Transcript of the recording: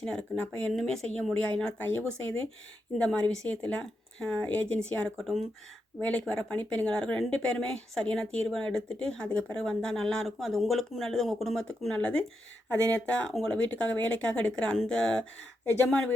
இருக்குன்னு அப்போ ஒன்றுமே செய்ய முடியாது. அதனால் தயவு செய்து இந்த மாதிரி விஷயத்தில் ஏஜென்சியாக இருக்கட்டும், வேலைக்கு வர பணிப்பெண்களாக இருக்கட்டும், ரெண்டு பேருமே சரியான தீர்வை எடுத்துகிட்டு அதுக்கு பிறகு வந்தால் நல்லாயிருக்கும். அது உங்களுக்கும் நல்லது, உங்கள் குடும்பத்துக்கும் நல்லது. அதே நேரத்தில் உங்களை வீட்டுக்காக வேலைக்காக எடுக்கிற அந்த எஜமான்.